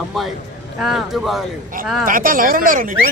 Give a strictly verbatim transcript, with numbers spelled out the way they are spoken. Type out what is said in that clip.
అమ్మాయి హెల్త్ బాగాలేదు. తాత, ఎవరున్నారు నీకు?